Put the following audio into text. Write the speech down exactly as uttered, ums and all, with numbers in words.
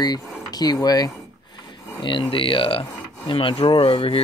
Keyway in the uh, in my drawer over here.